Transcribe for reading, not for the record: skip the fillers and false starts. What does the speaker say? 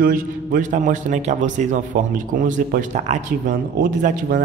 Hoje vou estar mostrando aqui a vocês uma forma de como você pode estar ativando ou desativando.